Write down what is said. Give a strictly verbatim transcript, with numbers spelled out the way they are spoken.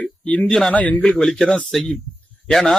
இந்தியனானா எங்களுக்கு வலிக்க தான் செய்யும். ஏன்னா.